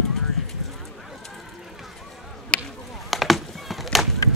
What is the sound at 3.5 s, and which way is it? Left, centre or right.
Chop, centre.